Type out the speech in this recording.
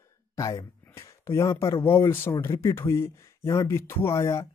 time. तो यहाँ पर vowel sound repeat हुई, यहाँ भी थू आया।